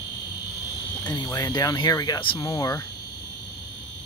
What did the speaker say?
Anyway, and down here we got some more.